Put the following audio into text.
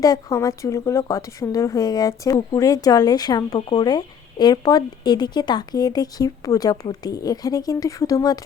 দেখো আমার চুলগুলো কত সুন্দর হয়ে গেছে পুকুরের জলে শ্যাম্পু করে। এরপর এদিকে তাকিয়ে দেখি প্রজাপতি। এখানে কিন্তু শুধুমাত্র।